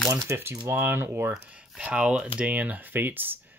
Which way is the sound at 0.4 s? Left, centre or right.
Right.